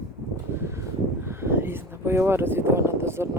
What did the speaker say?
Різна бойова розвідувальна дозорна.